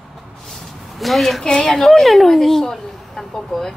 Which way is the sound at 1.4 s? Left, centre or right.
Centre.